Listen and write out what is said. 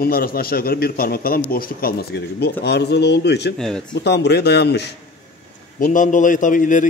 Bunun arasında aşağı yukarı bir parmak falan bir boşluk kalması gerekiyor. Bu arızalı olduğu için bu tam buraya dayanmış. Bundan dolayı tabii ileri